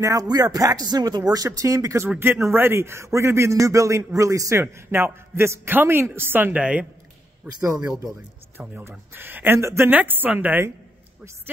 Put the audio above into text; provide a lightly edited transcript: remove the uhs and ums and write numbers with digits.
Now we are practicing with the worship team because we're getting ready. We're going to be in the new building really soon. Now, this coming Sunday, We're still in the old building. Still in the old one. And the next Sunday, we're still